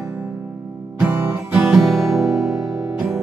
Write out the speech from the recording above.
(no speech)